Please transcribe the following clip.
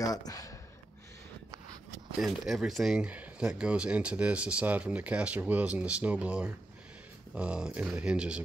Got and everything that goes into this aside from the caster wheels and the snowblower and the hinges, of